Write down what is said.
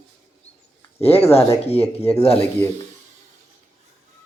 एक झालं की एक, एक झालं की एक.